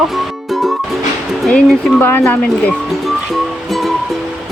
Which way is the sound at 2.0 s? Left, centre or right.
Left.